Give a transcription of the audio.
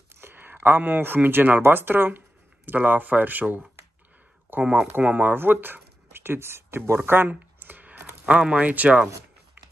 Am o fumigenă albastră de la Fire Show, cum am avut, știți, tip borcan. Am aici.